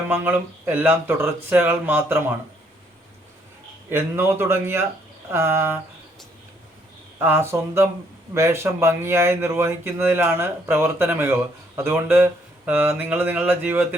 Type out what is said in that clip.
സംരംഭങ്ങളും എല്ലാം തുടർച്ചകൾ മാത്രമാണ്. എന്നോ തുടങ്ങിയ സ്വന്തം വേഷം ഭംഗിയായി നിർവഹിക്കുന്നതിലാണ് പ്രവർത്തന മികവ്. അതുകൊണ്ട് നിങ്ങൾ നിങ്ങളുടെ ജീവിതത്തിൽ.